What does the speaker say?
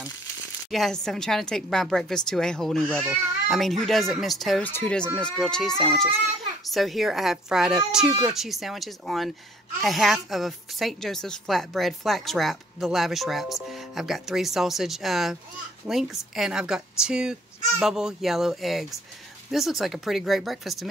Guys, I'm trying to take my breakfast to a whole new level. I mean, who doesn't miss toast? Who doesn't miss grilled cheese sandwiches? So here I have fried up 2 grilled cheese sandwiches on a half of a St. Joseph's flatbread flax wrap, the Lavish Wraps. I've got 3 sausage links, and I've got 2 bubble yellow eggs. This looks like a pretty great breakfast to me.